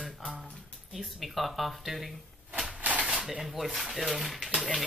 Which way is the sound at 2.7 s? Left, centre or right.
Right.